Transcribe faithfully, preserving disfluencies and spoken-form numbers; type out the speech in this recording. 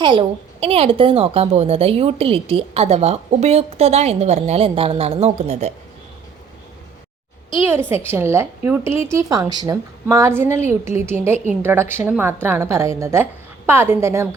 Hello, ഇനി അടുത്തത് നോക്കാൻ പോകുന്നത് യൂട്ടിലിറ്റി അഥവാ ഉപയുക്തത എന്ന് പറഞ്ഞാൽ എന്താണെന്നാണ് നോക്കുന്നത്. ഈ ഒരു സെക്ഷനിൽ യൂട്ടിലിറ്റി ഫംഗ്ഷനും മാർജിനൽ യൂട്ടിലിറ്റീന്റെ ഇൻട്രൊഡക്ഷനും മാത്രമാണ് പറയുന്നത്. അപ്പോൾ ആദ്യം തന്നെ നമുക്ക്.